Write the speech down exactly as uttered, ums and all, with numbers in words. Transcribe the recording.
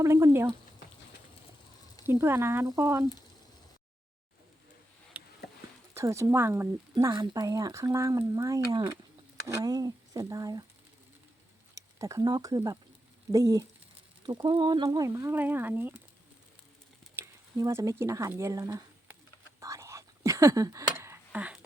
เล่นคนเดียว กินเพื่อนะทุกคน เธอฉันวางมันนานไปอ่ะ ข้างล่างมันไหม้อ่ะโอ้ยเสียดายว่ะแต่ข้างนอกคือแบบดี ทุกคนอร่อยมากเลยอ่ะอันนี้ นี่ว่าจะไม่กินอาหารเย็นแล้วนะตอนนี้ อ่ะ